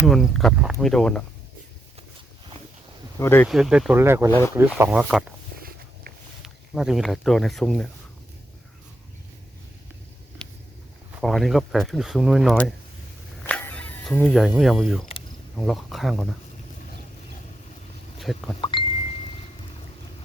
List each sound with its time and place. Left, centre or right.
0.0 s speech: centre
3.2 s speech: centre
4.3 s speech: centre
4.5 s speech: centre
5.5 s walk: right
6.4 s speech: centre
11.1 s speech: centre
13.4 s a sound: centre
15.5 s speech: centre
18.2 s speech: centre
18.6 s a sound: centre